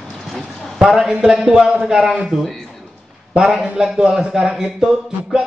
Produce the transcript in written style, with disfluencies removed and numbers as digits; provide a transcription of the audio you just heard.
Para intelektual sekarang itu juga.